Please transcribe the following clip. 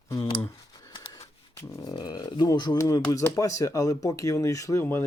Думав, що вони будуть в запасі, але поки вони йшли, у мене.